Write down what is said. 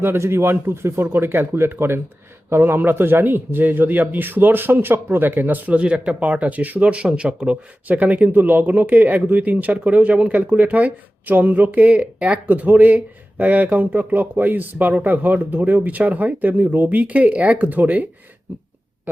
আপনারা যদি 1 2 3 4 করে ক্যালকুলেট করেন, কারণ আমরা তো জানি যে যদি আপনি সুদর্শন চক্র দেখেন, অ্যাস্ট্রোলজির একটা পার্ট আছে সুদর্শন চক্র, সেখানে কিন্তু লগ্নকে 1 2 3 4 করেও যেমন ক্যালকুলেট হয়, চন্দ্রকে 1 ধরে কাউন্টার ক্লকওয়াইজ 12টা ঘর ধরেও বিচার হয়, তেমনি রবিকে 1 ধরে।